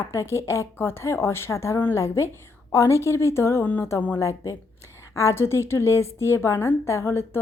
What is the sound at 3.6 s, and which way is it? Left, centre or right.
Speech, left.